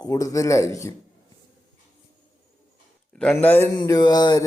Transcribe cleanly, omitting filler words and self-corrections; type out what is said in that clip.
കൂടുതലായിരിക്കും. 2000 രൂപ വരെ.